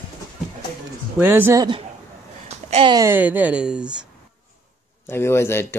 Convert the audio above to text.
Where is it? Hey, there it is. I realize I